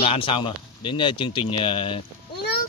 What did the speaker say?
Đã ăn xong rồi, đến chương trình.